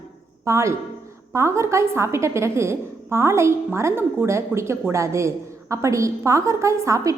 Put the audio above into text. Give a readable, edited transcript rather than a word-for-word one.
பால். பாகற்காய் சாப்பிட்ட பிறகு பாலை மறந்தும் கூட குடிக்கக்கூடாது. அப்படி பாகற்காய் சாப்பிட்ட